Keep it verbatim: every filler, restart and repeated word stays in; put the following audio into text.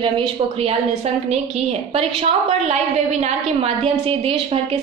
रमेश पोखरियाल निशंक ने की है। परीक्षाओं पर लाइव वेबिनार के माध्यम से देश भर के।